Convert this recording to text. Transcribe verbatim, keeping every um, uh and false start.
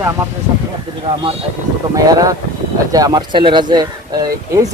আমার যে ছাত্রছাত্রীরা, আমার এই যে ছোট মেয়েরা, যে আমার ছেলেরা যে এই।